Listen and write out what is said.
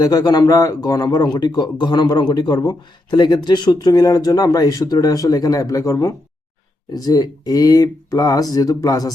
দেখো, এখন আমরা গ নম্বর অঙ্কটি করব। তাহলে এক্ষেত্রে সূত্র মেলানোর জন্য আমরা এই সূত্রটা আসলে এখানে অ্যাপ্লাই করব যে এ প্লাস, যেহেতু প্লাস।